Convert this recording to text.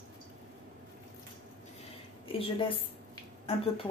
Et je laisse un peu pour.